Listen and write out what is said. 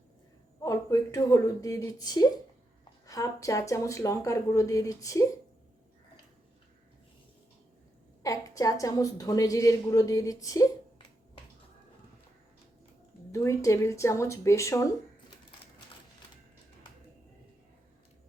অল্প একটু হলুদ দিয়ে দিচ্ছি, হাফ চা চামচ লঙ্কার গুঁড়ো দিয়ে দিচ্ছি, 1 চা চামচ ধনে জিরের গুঁড়ো দিয়ে দিচ্ছি, 2 টেবিল চামচ বেসন।